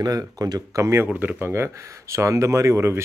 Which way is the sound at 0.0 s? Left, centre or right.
Right.